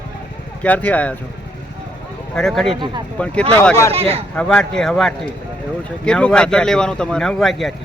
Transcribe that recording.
ક્યારથી આવ્યા છો? ખરેખરીથી. પણ કેટલા વાગ્યા? હવારથી. એવું છે. કેટલું ખાતર લેવાનું તમારે? 9 વાગ્યાથી.